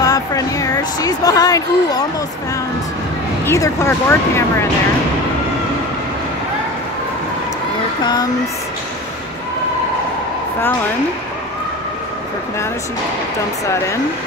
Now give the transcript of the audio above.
Lafreniere. She's behind. Ooh, almost found either Clark or Cameron there. Here comes Fallon for Kanata. She dumps that in.